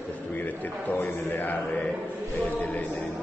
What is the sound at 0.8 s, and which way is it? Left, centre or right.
Speech, left.